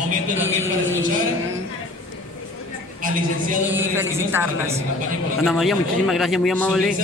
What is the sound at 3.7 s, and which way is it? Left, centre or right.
A man's voice, centre.